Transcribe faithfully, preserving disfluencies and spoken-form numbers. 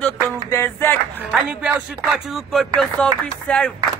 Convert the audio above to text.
Eu tô no deserto. A língua é o chicote do corpo, eu só observo.